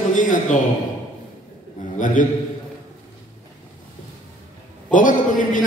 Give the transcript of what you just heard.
Mengingat dong. Nah, lanjut. Bahwa kepemimpinan.